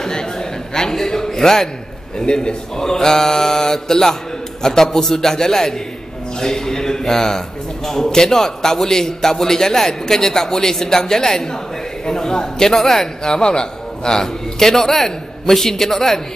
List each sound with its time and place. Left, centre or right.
0.0 s a man's voice: left
2.1 s a man's voice: left
2.8 s a man's voice: centre
12.7 s a man's voice: centre
13.2 s a man's voice: left
14.1 s a man's voice: centre